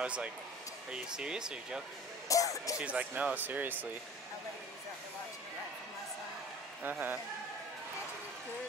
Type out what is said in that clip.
I was like, are you serious or are you joking? And she's like, no, seriously. A lady was out there watching it right from last night. Uh-huh. And good.